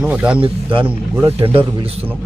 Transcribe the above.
దాని కూడా టెండర్ పిలుస్తున్నాం.